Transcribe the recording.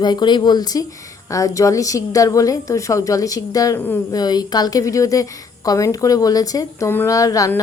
ভাই করেই বলছি, জলি শিকদার বলে। তো জলি শিকদার ওই কালকে ভিডিওতে কমেন্ট করে বলেছে তোমরা রান্না।